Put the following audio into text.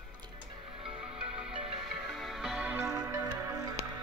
(no speech)